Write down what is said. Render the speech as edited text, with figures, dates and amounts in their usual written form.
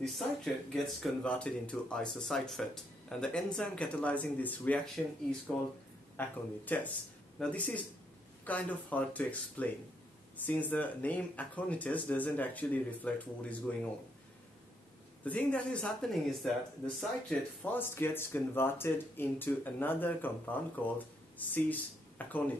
The citrate gets converted into isocitrate, and the enzyme catalyzing this reaction is called aconitase. Now this is kind of hard to explain, since the name aconitase doesn't actually reflect what is going on. The thing that is happening is that the citrate first gets converted into another compound called cis-aconitate.